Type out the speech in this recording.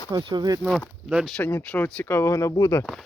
Ось видно, далі нічого цікавого не буде.